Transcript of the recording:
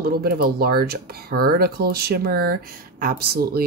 A little bit of a large particle shimmer. Absolutely.